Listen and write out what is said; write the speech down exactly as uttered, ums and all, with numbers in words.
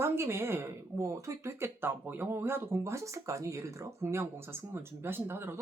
한 김에 뭐 토익도 했겠다. 뭐 영어 회화도 공부하셨을 거 아니에요. 예를 들어 국내항공사 승무원 준비하신다 하더라도.